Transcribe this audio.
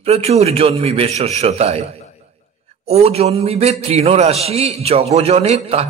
প্রচুর জন্মিবে শস্যতায়। ও জন্মিবে তৃণরাশি জগজনে।